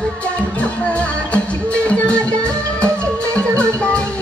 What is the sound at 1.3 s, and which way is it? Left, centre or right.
Music, centre.